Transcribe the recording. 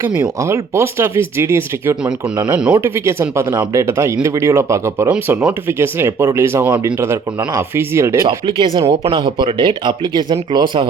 Welcome you all. Post office GDS ரெக்ரூட்மெண்ட்க்கு உண்டான notification பற்றின அப்டேட்டை தான் இந்த வீடியோவில் பார்க்க போகிறோம். ஸோ நோட்டிஃபிகேஷன் எப்போ ரிலீஸ் ஆகும் அப்படின்றதற்கு உண்டான official date, application open ஆக போகிற date, application close ஆக.